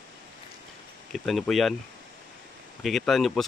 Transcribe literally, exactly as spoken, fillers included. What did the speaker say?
Kita nyo po yan. Makikita nyo po.